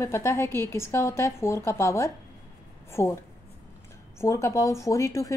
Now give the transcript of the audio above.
हमें पता है कि ये किसका होता है, 4 का पावर 4, 4 का पावर 4 ही 2। फिर।